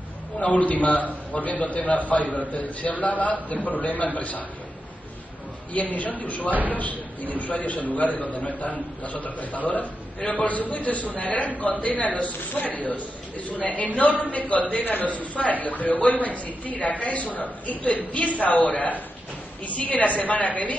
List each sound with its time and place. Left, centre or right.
0.4 s a man's voice: left
5.7 s a man's voice: left